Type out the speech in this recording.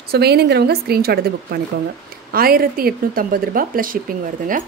So வேணுங்கிறவங்க screenshot எடுத்து book பண்ணிக்கோங்க. 1850 ரூபாய் ப்ளஸ் ஷிப்பிங் வருதுங்க.